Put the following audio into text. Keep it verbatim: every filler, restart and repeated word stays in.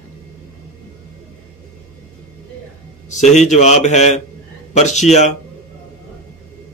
सही जवाब है पर्शिया।